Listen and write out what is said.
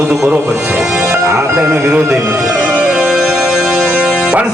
બધું બરોબર છે, હા, એટલે એનો વિરોધ નથી. પણ.